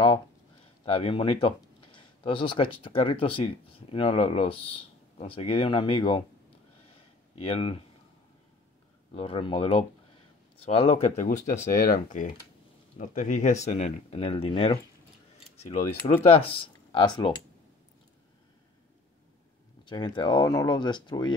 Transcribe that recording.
Está bien bonito. Todos esos carritos, sí, los conseguí de un amigo y él los remodeló. So, haz lo que te guste hacer, aunque no te fijes en el dinero. Si lo disfrutas, hazlo. Mucha gente: "Oh, no los destruye".